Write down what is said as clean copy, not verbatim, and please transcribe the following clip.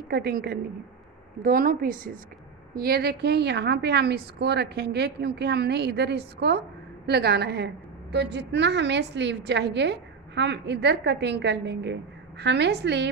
Cutting करनी है दोनों पीसेस की। ये देखें, यहाँ पे हम इसको रखेंगे क्योंकि हमने इधर इसको लगाना है। तो जितना हमें स्लीव चाहिए हम इधर कटिंग कर लेंगे। हमें स्लीव।